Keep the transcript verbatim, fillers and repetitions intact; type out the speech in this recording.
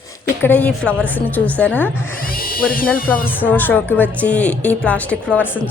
ఇక్కడ ఈ ఫ్లవర్స్ని చూసారా? ఒరిజినల్ ఫ్లవర్స్ షోకి వచ్చి ఈ ప్లాస్టిక్ ఫ్లవర్స్.